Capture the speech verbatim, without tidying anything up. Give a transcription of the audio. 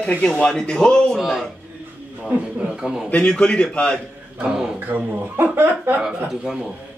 Track one the whole night. Oh, my brother, come on. Then you call it a party. Come on. Come on. Ah, Fethu, come on.